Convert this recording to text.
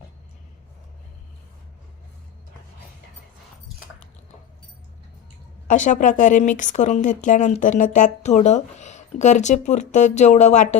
अशा प्रकारे मिक्स करून घेतल्यानंतरनं त्यात थोडं गरजेपुरतं जेवढं वाटण.